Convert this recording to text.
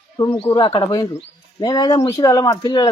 తుమ్ముకూరు అక్కడ పోయినరు. మేమేదో ముసలి మా పిల్లలు.